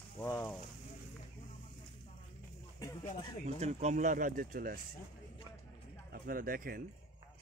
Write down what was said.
Wow, মনে হচ্ছে আমি কমলার রাজ্যে চলে আসছি। আপনারা দেখেন।